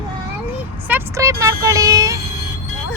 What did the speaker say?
Subscribe ಮಾಡ್ಕೊಳ್ಳಿ.